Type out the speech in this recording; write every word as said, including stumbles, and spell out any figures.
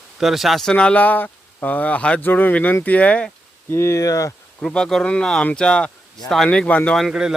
तर शासनाला अ, हात जोडून विनंती आहे की अ, कृपा करून आमच्या स्थानिक बांधवांकडे.